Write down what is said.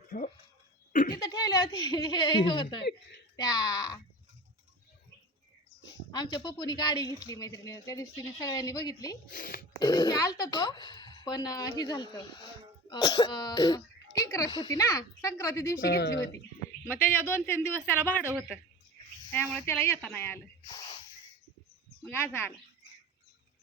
तिथं ठेवल्या होती, हे होतं त्या आमच्या पप्पूनी गाडी घेतली मैत्रिणी. त्या दिवशी तुम्ही सगळ्यांनी बघितली. त्या दिवशी आलता तो, पण हे झालतं, किंक्रात होती ना, संक्रांती दिवशी घेतली होती. मग त्याच्या 2-3 दिवस त्याला भाडं होतं, त्यामुळे त्याला येता नाही आलं. मग आज आला.